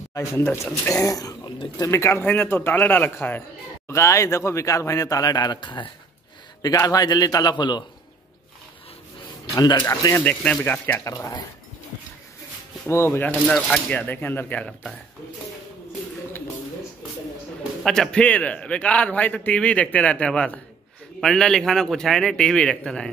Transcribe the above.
Guys अंदर चलते हैं और देखते हैं। विकास भाई ने तो ताला डाल रखा है। गाइस देखो विकास भाई ने ताला डाल रखा है। विकास भाई जल्दी ताला खोलो। अंदर जाते हैं, देखते हैं विकास क्या कर रहा है। वो विकास अंदर भाग गया, देखें अंदर क्या करता है। अच्छा फिर विकास भाई तो टीवी देखते रहते हैं बस, पढ़ना लिखाना कुछ है नहीं, टीवी देखते रहेंगे।